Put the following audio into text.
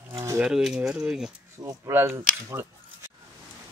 வேறு வைங்க, வேறு வைங்க. சூப்பராக இருக்குது.